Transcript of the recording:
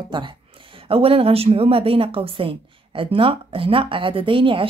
الطرح. اولا غنجمعوا ما بين قوسين، عندنا هنا عددين.